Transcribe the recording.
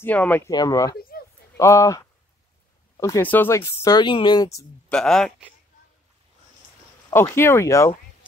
See on my camera. Okay, so it's like 30 minutes back. Oh, here we go.